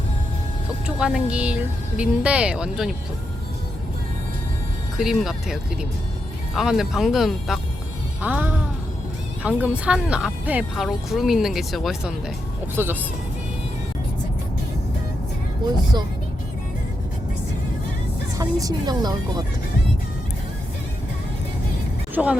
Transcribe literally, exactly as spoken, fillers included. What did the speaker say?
속초 가는 길인데 완전 이쁘. 그림 같아요, 그림. 아, 근데 방금 딱, 아, 방금 산 앞에 바로 구름 있는 게 진짜 멋있었는데 없어졌어. 멋있어. 산신령 나올 것 같아. 속초 가는.